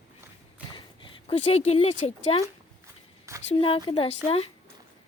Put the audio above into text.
Bu şekilde çekeceğim. Şimdi arkadaşlar.